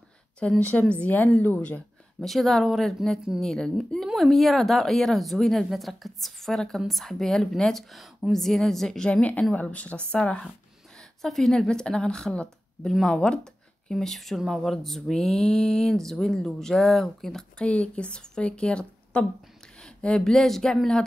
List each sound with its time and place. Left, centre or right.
0.4 s a woman's voice: left
2.2 s a woman's voice: centre; by 10.4 s left
11.2 s speech: centre
17.6 s a woman's voice: left